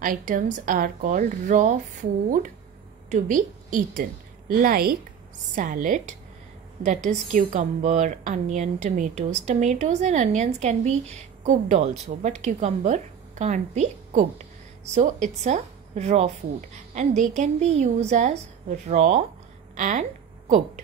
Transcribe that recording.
Items are called raw food to be eaten, like salad, that is cucumber, onion, tomatoes. Tomatoes and onions can be cooked also, but cucumber can't be cooked. So it's a raw food and they can be used as raw and cooked.